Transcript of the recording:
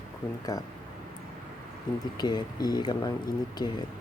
คูณกับอินทิเกรต e กำลังอินทิเกรต